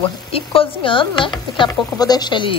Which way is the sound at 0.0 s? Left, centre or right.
Left.